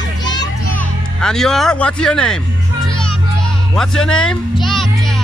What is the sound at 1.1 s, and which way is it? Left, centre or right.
Speech, centre.